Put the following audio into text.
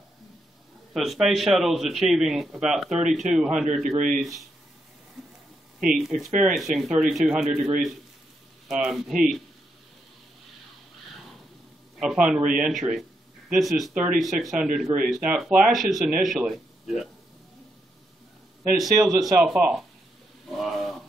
So Space Shuttle is achieving about 3,200 degrees heat, experiencing 3,200 degrees heat upon re-entry. This is 3,600 degrees. Now it flashes initially. Yeah. Then it seals itself off. Wow.